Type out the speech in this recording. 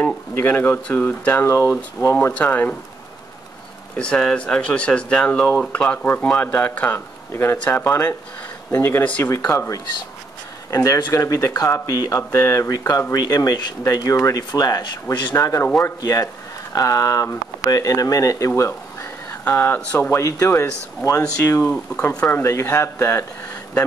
You're gonna go to downloads one more time. It says, actually says download clockworkmod.com. You're gonna tap on it, then you're gonna see recoveries. And there's gonna be the copy of the recovery image that you already flashed, which is not gonna work yet, but in a minute it will. So what you do is, once you confirm that you have that, that